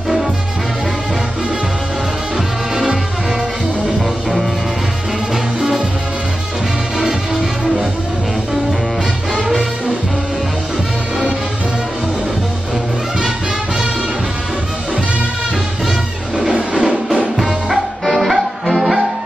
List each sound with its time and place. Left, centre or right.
2.7 s music: centre
9.5 s music: centre
16.7 s music: centre
18.0 s music: centre